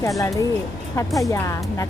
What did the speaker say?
แกลเลอรี่พัทยานะ